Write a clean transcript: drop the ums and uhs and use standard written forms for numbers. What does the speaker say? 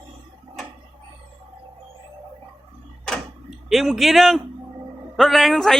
อีกเมื่อกี้นึง รถแรงต้องใส่